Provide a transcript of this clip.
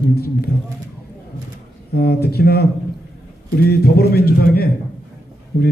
드립니다. 특히나 우리 더불어민주당의 우리